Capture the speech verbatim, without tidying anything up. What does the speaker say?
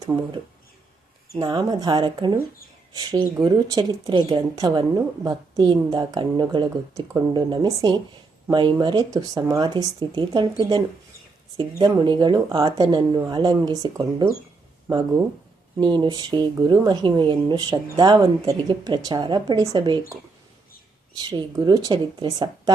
ಮೂರು. ನಾಮಧಾರಕನು ಶ್ರೀ ಗುರುಚರಿತ್ರೆ ಗ್ರಂಥವನ್ನು ಭಕ್ತಿಯಿಂದ ಕಣ್ಣುಗಳಿಗೊತ್ತಿಕೊಂಡು ನಮಿಸಿ ಮೈಮರೆತು ಸಮಾಧಿ ಸ್ಥಿತಿ ತಲುಪಿದನು. ಸಿದ್ಧಮುನಿಗಳು ಆತನನ್ನು ಆಲಂಗಿಸಿಕೊಂಡು, ಮಗು, ನೀನು ಶ್ರೀ ಗುರು ಮಹಿಮೆಯನ್ನು ಶ್ರದ್ಧಾವಂತರಿಗೆ ಪ್ರಚಾರಪಡಿಸಬೇಕು. ಶ್ರೀ ಗುರುಚರಿತ್ರೆ ಸಪ್ತಾಹ.